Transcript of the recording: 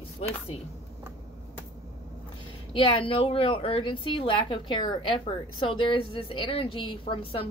Let's see. Yeah, no real urgency, lack of care or effort. So there is this energy from some